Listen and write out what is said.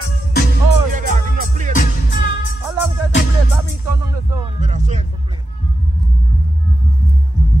Oh. Yeah, dog, him not play. How long time to play? So I mean turn on the sound. But I saw it for play.